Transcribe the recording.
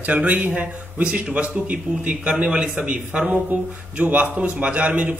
चल रही हैं, विशिष्ट वस्तु की पूर्ति करने वाली सभी फर्मों को जो वास्तव में उस बाजार में जो